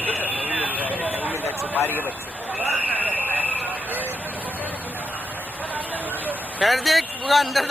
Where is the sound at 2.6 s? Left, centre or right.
Right.